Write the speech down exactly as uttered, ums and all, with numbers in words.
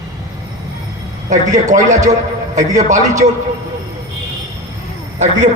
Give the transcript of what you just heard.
একদিকে কয়লা চোর, একদিকে বালি চোর, একদিকে।